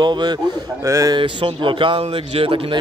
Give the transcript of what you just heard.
Sąd lokalny, gdzie takim